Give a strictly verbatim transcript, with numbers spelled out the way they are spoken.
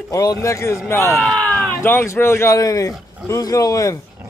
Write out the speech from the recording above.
Or he'll neck in his mouth. Donk's barely got any. Who's gonna win?